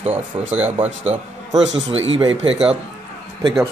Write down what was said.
Start first. I got a bunch of stuff. First, this was an eBay pickup. Picked up.